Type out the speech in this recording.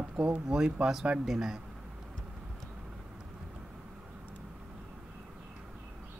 आपको वही पासवर्ड देना है।